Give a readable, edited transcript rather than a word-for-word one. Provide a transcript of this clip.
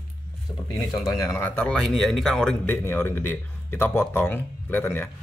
Seperti ini contohnya. Nah, taruhlah ini ya, ini kan o-ring gede nih, o-ring gede. Kita potong, kelihatan ya.